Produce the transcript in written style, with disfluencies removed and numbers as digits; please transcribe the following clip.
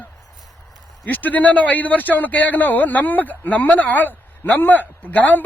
ಇಷ್ಟು ದಿನ ನಾವು 5 ವರ್ಷ ಅವನ ಕೈಯಾಗ ನಾವು ನಮ್ಮನ್ನ ನಮ್ಮ ಗ್ರಾಮ.